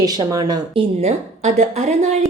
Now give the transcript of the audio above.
ശേഷമാണ്. ഇന്ന് അത് അരനാഴി.